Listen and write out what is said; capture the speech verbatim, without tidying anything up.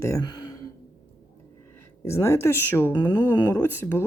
І знаєте що? В минулому році було.